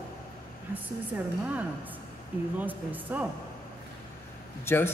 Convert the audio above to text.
A sus hermanos y los besó. Joseph.